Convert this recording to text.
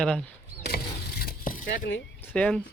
શેક નહીં. સેન.